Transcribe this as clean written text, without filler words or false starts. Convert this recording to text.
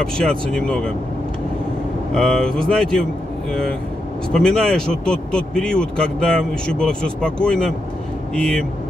Общаться немного. Вы знаете, вспоминаешь вот тот период, когда еще было все спокойно, и